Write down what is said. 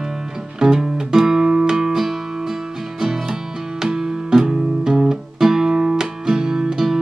(no speech)